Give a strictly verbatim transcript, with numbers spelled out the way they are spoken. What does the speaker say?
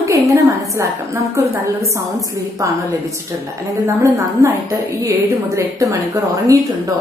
നമുക്ക് എങ്ങനെ മനസ്സിലാക്കാം നമുക്കൊരു നല്ലൊരു സൗണ്ട് സ്ലീപ്പ് ആണോ ലഭിച്ചിട്ടുള്ളത്, അല്ലെങ്കിൽ നമ്മൾ നന്നായിട്ട് ഈ ഏഴ് മുതൽ എട്ട് മണിക്കൂർ ഉറങ്ങിയിട്ടുണ്ടോ?